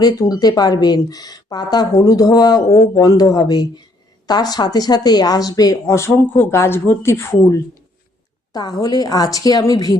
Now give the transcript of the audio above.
তুলতে পারবেন। পাতা হলুদ হওয়া ও বন্ধ হবে। তার সাথে সাথে আসবে অসংখ্য গাছ ভর্তি ফুল। তাহলে আজকে আমি।